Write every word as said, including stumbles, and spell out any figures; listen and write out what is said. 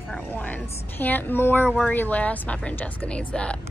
Different ones. Can't more worry less. My friend Jessica needs that.